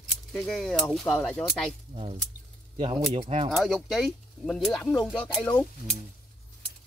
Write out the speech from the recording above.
Cái hữu cơ lại cho cái cây. Ừ. Chứ không có dục ha. Dục chi, mình giữ ẩm luôn cho cây luôn. Ừ.